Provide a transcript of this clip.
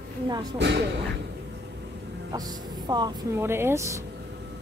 No, it's not gore. That's far from what it is.